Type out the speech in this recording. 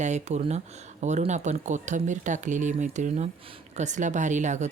आहे पूर्ण. वरून आपण कोथिंबीर टाकलेली मैत्रिणी, कसला भारी लागत.